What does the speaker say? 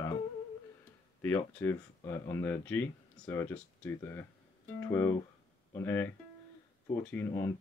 Out the octave on the G, so I just do the 12 on A, 14 on